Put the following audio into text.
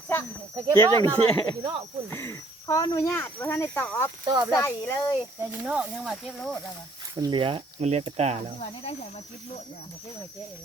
เก็บอย่างนี้ อยู่นอกพุ่น ขออนุญาตว่าท่านได้ตอบ ตอบแล้ว ใส่เลย แต่อยู่นอกยังว่าเก็บโลดแล้วว่ะ มันเหลือกระตาแล้ว ว่าได้ใส่มาเก็บโลดว่ะ เก็บให้เก็บ